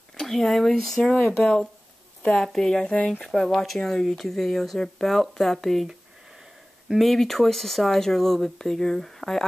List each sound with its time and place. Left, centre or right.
0.2 s speech: centre
1.4 s speech: centre
7.0 s speech: centre